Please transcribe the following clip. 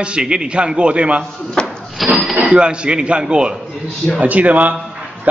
写给你看过，对吗？对吧？写给你看过了，还记得吗？